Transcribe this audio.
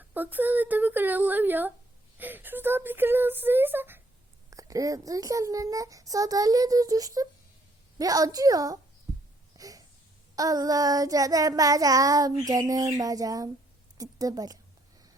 Baksana değil mi kırıldım ya. Şuradan bir kırıldıysa kırıldı kendine sandalyede düştüm. Ve acıyor. Allah canım bacam, canım bacam. Gitti bacam.